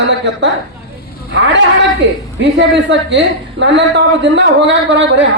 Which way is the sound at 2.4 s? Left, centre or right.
Right.